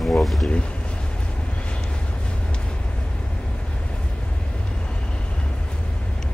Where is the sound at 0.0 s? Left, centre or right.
Centre.